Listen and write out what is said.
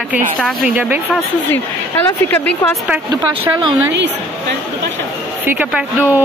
Quem está vindo, é bem facilzinho. Ela fica bem quase perto do Pastelão, né? Isso, perto do Pastelão. Fica perto do